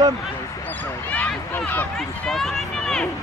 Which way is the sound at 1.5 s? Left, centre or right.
Left.